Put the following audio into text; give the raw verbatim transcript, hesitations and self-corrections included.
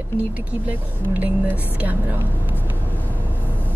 I need to keep like holding this camera.